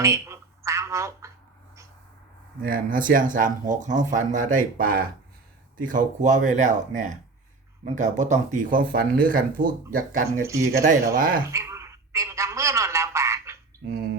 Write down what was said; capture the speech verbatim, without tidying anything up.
เลขสามหก เนี่ยเขาเสี่ยงสามหกเขาฝันว่าได้ปลา ที่เขาคั่วไว้แล้วเนี่ย มันก็บ่ต้องตีความฝันหรือคันผู้อยากกันก็ตีก็ได้ล่ะวะ เต็มเต็มกำมือหล่นแล้วบาท อืม